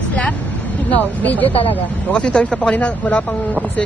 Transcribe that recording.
Slap? No, video talaga. O kasi yung time po kanina, wala pang 2 seconds.